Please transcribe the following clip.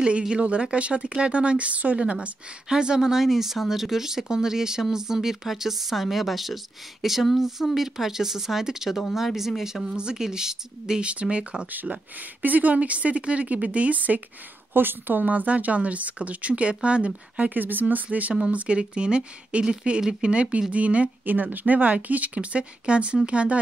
İlgili olarak aşağıdakilerden hangisi söylenemez? Her zaman aynı insanları görürsek onları yaşamımızın bir parçası saymaya başlarız. Yaşamımızın bir parçası saydıkça da onlar bizim yaşamımızı değiştirmeye kalkışırlar. Bizi görmek istedikleri gibi değilsek hoşnut olmazlar, canları sıkılır. Çünkü efendim herkes bizim nasıl yaşamamız gerektiğini elifi elifine bildiğine inanır. Ne var ki hiç kimse kendisinin kendi